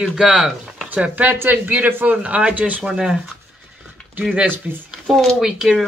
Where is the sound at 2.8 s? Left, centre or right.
Centre.